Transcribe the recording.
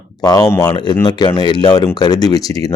പാവമാണ് എന്നൊക്കെയാണ് എല്ലാവരും കരുതി വെച്ചിരിക്കുന്നത്.